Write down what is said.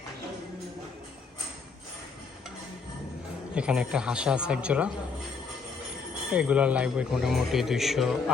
এখানে একটা হাঁসা আছে এক জোড়া, এগুলোর লাইভ ওয়েট মোটামুটি 200।